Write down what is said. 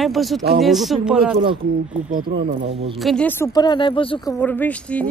Ai văzut când e supărat? Ăla cu patroana, l-am văzut. Când e supărat, n-ai văzut că vorbești?